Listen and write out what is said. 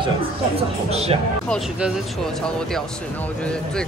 这好像。 Coach 这次出了超多吊饰，然后我觉得最